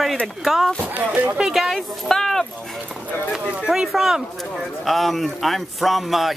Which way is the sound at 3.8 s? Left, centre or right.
Centre.